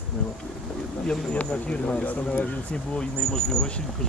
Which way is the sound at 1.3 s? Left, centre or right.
Left.